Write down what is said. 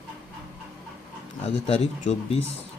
আগে তারিখ 24।